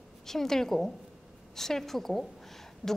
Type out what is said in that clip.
힘들고 슬프고.